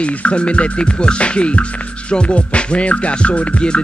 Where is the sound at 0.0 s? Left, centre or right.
Left.